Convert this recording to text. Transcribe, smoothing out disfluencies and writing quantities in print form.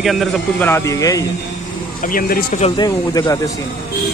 के अंदर सब कुछ बना दिए गए ये। अभी अंदर इसको चलते हैं, वो दिखाते सीन।